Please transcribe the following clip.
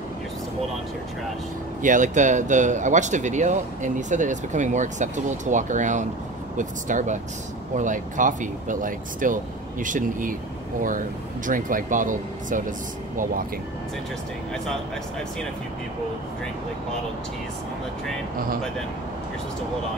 You're supposed to hold on to your trash. Yeah, like the I watched a video and he said that it's becoming more acceptable to walk around with Starbucks or like coffee, but like still you shouldn't eat or drink like bottled sodas while walking. It's interesting. I've seen a few people drink like bottled teas on the train, but then you're supposed to hold on.